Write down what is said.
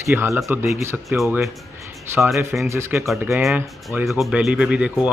इसकी हालत तो देख ही सकते होगे, सारे फिन्स इसके कट गए हैं। और ये देखो बेली पे भी देखो।